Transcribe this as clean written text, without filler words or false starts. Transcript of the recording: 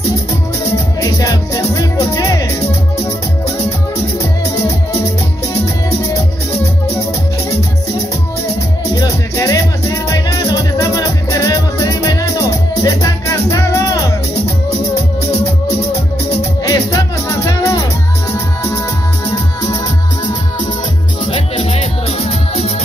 Ella se fue, ¿por qué? Y los que queremos seguir bailando, ¿dónde estamos los que queremos seguir bailando? ¿Están cansados? ¿Estamos cansados? Fuerte el maestro.